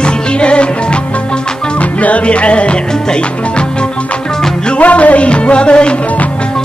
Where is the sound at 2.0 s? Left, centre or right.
Left.